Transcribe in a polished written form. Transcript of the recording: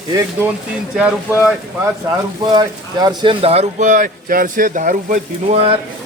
1, 2, 3, 4 रुपये, 5, 6 रुपये, 410 रुपये, 410 रुपये तीन वार.